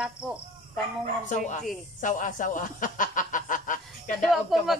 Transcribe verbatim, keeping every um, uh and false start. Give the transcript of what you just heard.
Ako kamong Sawa. Ma'am Sawa, sawa. Kada og Ako. ka.